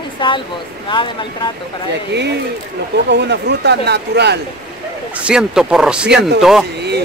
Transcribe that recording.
Y salvos, nada de maltrato para Y aquí los cocos es una fruta natural. 100%. Sí.